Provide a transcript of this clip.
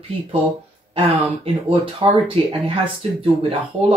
People in authority, and it has to do with a whole